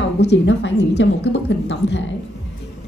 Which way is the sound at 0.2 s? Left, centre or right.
Left.